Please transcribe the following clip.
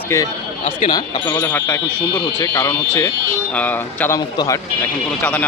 আজকে না, কাপ্তান বাজার হাটটা এখন সুন্দর হচ্ছে, কারণ হচ্ছে চাঁদামুক্ত হাট, এখন কোনো চাঁদা নেওয়া।